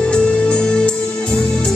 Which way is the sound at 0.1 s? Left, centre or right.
Centre.